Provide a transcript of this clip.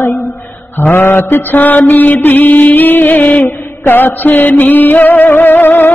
হাত ছানি দিয়ে কাছে নিও।